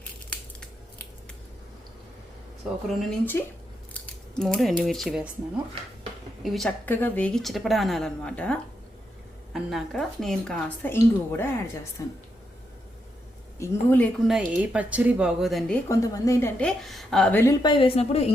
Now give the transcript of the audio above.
So ఒక 2 నుంచి 3 ఎండుమిర్చి వేస్తున్నాను. ఇవి చక్కగా వేగి చిటపడ అనాలన్నమాట. అన్నాక నేను కాస్త ఇంగువ కూడా యాడ్ చేస్తాను. ఇంగువ లేకుండా ఏ పచ్చడి బాగోదండి. కొంతమంది ఏంటంటే వెల్లుల్లిపాయ వేసినప్పుడు.